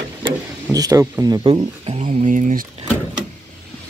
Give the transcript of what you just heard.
I'll just open the boot, and normally in this.